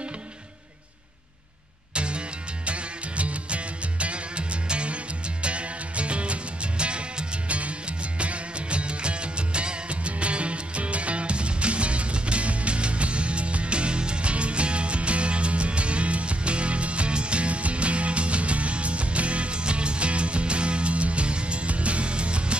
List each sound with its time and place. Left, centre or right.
2.0 s music: right